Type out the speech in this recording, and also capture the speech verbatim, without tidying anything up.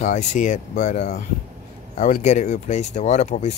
How I see it, but uh, I will get it replaced. The water pump is